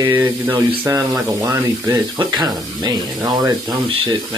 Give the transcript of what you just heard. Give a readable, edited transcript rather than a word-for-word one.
You know, you sound like a whiny bitch. What kind of man? And all that dumb shit,